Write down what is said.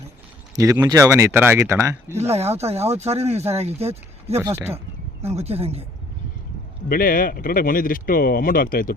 ಇದಕ್ಕೆ ಮುಂಚೆ ಯಾವಾಗ ಈ ಥರ ಆಗಿತ್ತಣ್ಣ? ಇಲ್ಲ, ಯಾವ ಸಾರಿನೂ ಈ ಥರ ಆಗೈತೆ. ಇದೇ ಫಸ್ಟ್ ನಂಗೆ ಗೊತ್ತಿದ್ದಂಗೆ. ಬೆಳೆ ಕರೆಕ್ಟಾಗಿ ಬಂದಿದ್ರೆ ಎಷ್ಟು ಅಮೌಂಟ್ ಆಗ್ತಾಯಿತ್ತು?